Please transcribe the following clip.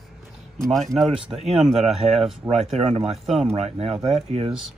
You might notice the M that I have right there under my thumb right now. That is